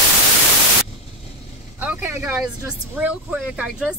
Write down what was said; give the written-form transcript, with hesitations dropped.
Okay guys, just real quick, I just